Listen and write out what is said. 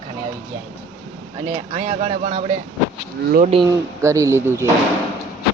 કારખાને આવી ગયા છે અને અહીંયા કણે પણ આપણે લોડિંગ કરી લીધું છે.